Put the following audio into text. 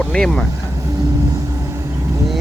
ตรนิ่มอ่ะ นี